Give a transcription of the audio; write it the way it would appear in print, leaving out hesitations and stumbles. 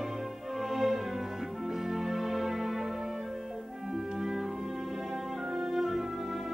(no speech)